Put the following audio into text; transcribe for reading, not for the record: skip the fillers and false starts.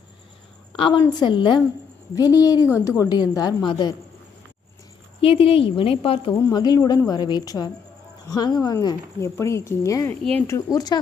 அவன் செல்ல வெளியேறி வந்து கொண்டிருந்தார் மதர். எதிரே இவனை பார்க்கவும் மகிழ்வுடன் வரவேற்றார். வாங்க வாங்க, எப்படி இருக்கீங்க என்று.